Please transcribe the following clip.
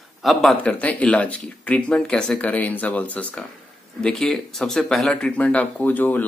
अब बात करते हैं इलाज की, ट्रीटमेंट कैसे करें इन सब अल्सर्स का। देखिए, सबसे पहला ट्रीटमेंट आपको जो